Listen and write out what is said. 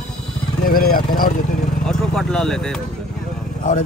नहि भेलै एखन, आओर जेतै। ऑटो कट लऽ लेतै। आओर।